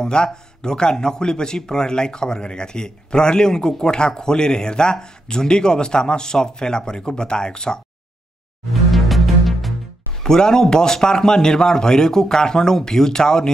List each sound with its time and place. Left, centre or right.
0.0 s a man's voice: left
8.9 s music: centre
10.2 s a man's voice: left